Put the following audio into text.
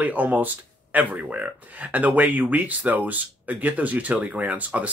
Almost everywhere. And the way you reach those, get those utility grants are the